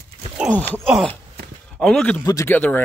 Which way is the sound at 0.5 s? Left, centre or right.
Left.